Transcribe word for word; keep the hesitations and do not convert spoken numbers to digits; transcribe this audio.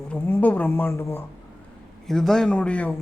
ரொம்ப பிரம்மாண்டமாக. இதுதான் என்னுடைய.